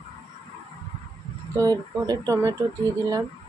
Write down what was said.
তো এরপরে টমেটো দিয়ে দিলাম।